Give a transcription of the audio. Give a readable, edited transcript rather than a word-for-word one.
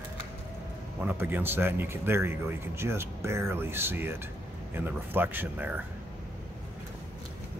One up against that, and you can, there you go, you can just barely see it in the reflection there.